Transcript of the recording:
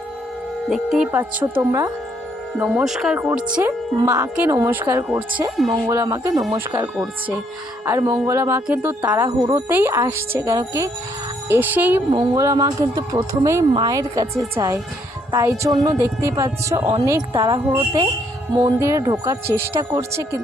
দেখতেই পাচ্ছ তোমরা, নমস্কার করছে, মাকে নমস্কার করছে, মঙ্গলা মাকে নমস্কার করছে। আর মঙ্গলা মা কিন্তু তাড়াহুড়োতেই আসছে, কেন কি এসেই মঙ্গলা মা কিন্তু প্রথমেই মায়ের কাছে যায়, তাই জন্য দেখতেই পাচ্ছ অনেক তাড়াহুড়োতে মন্দিরে ঢোকার চেষ্টা করছে। কিন্তু।